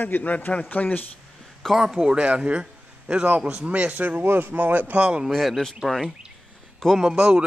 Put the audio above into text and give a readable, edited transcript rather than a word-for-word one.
Getting ready trying to clean this carport out here. There's all this mess everywhere from all that pollen we had this spring. Pull my boat.